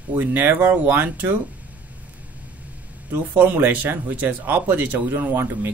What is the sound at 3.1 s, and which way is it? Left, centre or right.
Speech, right.